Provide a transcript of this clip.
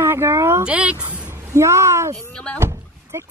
Girl? Dicks. Yes. In your mouth.